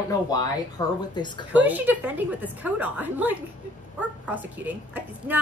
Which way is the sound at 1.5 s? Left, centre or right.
Centre.